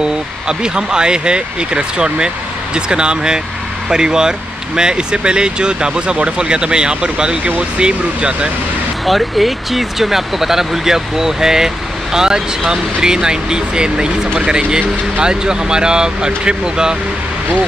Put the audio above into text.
तो अभी हम आए हैं एक रेस्टोरेंट में जिसका नाम है परिवार। मैं इससे पहले जो दाभोसा वाटरफॉल गया था मैं यहाँ पर रुका था क्योंकि वो सेम रूट जाता है। और एक चीज़ जो मैं आपको बताना भूल गया वो है, आज हम 390 से नहीं सफ़र करेंगे। आज जो हमारा ट्रिप होगा वो